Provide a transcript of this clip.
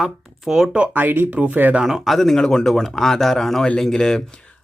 Photo ID proof ഏതാണോ അത് നിങ്ങൾ കൊണ്ടുപോകണം. ആധാർ ആണോ അല്ലെങ്കിൽ